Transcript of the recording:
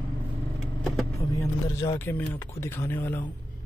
अभी अंदर जाके मैं आपको दिखाने वाला हूँ।